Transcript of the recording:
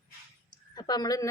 അപ്പോൾ നമ്മൾ ഇന്ന്